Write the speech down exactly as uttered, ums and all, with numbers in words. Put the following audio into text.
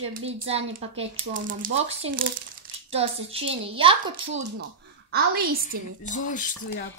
Će biti zadnji paket u ovom unboxingu, što se čini jako čudno, ali istinito. Zašto jako?